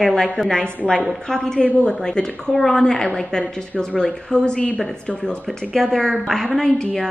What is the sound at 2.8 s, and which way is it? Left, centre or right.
A woman's voice, centre.